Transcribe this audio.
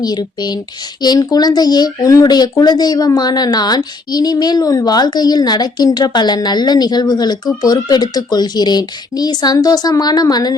இருப்பேன். என் குழந்தையே, உன்னுடைய குலதெய்வமான நான் இனிமேல் உன் வாழ்க்கையில் நடக்கின்ற பல நல்ல நிகழ்வுகளுக்கு பொறுப்பெடுத்துக் கொள்கிறேன். நீ சந்தோஷமான மன.